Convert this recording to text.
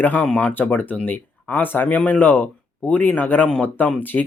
విగ్రహం మార్చబడుతుంది. ఆ సమయంలో పూరి నగరం మొత్తం.